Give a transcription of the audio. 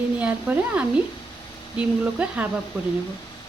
নেওয়ার পরে আমি ডিমগুলোকে হাফ হাফ করে নেব।